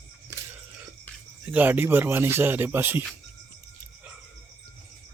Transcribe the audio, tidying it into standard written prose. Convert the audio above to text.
ગાડી ભરવાની છે અરે પાછી.